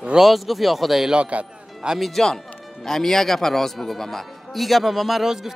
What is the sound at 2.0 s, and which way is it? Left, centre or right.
A man's voice, centre.